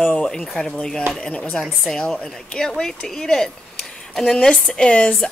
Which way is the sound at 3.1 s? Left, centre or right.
Centre.